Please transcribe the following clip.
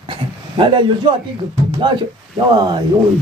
Nga le yu jua pi gø la shø ya yong.